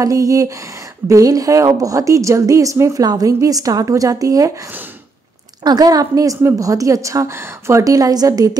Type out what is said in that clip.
वाली ये बेल है और बहुत ही जल्दी इसमें फ्लावरिंग भी स्टार्ट हो जाती है। अगर आपने इसमें बहुत ही अच्छा फर्टिलाइज़र देते